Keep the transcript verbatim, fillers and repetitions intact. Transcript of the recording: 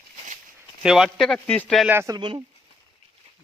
हे वाटते का तीस ट्रॅले असेल म्हणून?